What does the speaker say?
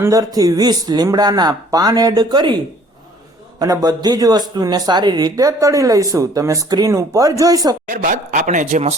15થી 20 લીમડાના પાન એડ કરી અને બધી જ વસ્તુને સારી રીતે તળી લઈશું. તમે સ્ક્રીન ઉપર જોઈ શકો. ત્યારબાદ આપણે જે